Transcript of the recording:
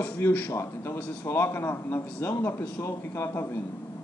View shot. Então vocês colocam na visão da pessoa o que que ela está vendo.